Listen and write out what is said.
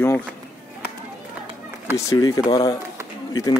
इस सीढ़ी के द्वारा इतनी।